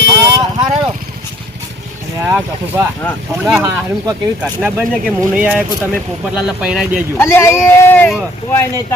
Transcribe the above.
હા, હેડો. અરે આ ગફુરભા, હમણાં હારું કોઈક એવી ઘટના બને કે હું નહીં આવ્યો, તમે પોપટલાલને પૈણાઈ દેજો. અલ્યા એ. કોઈ નહીં.